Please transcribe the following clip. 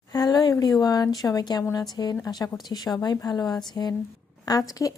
Hello everyone, সবাই কেমন আছেন? আশা করছি সবাই ভালো আছেন। আজকে